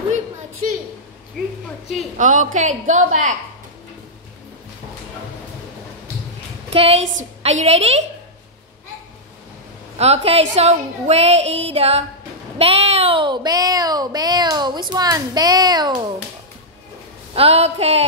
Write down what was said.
3 3 3. Okay, go back. Okay, are you ready? Okay, so where is the bell? Bell, bell. Which one? Bell. Okay.